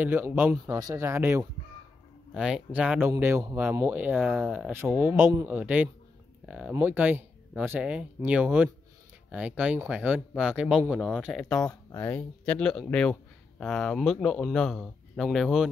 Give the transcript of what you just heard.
Lượng bông nó sẽ ra đều. Đấy, ra đồng đều và mỗi số bông ở trên mỗi cây nó sẽ nhiều hơn. Đấy, cây khỏe hơn và cái bông của nó sẽ to. Đấy, chất lượng đều, mức độ nở đồng đều hơn.